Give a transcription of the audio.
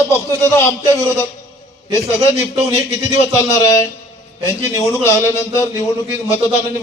बघतोय तर आमच्या विरोधात. हे सगळं निपटवून हे किती दिवस चालणार आहे? यांची निवडणूक लागल्यानंतर निवडणुकीत मतदान आणि.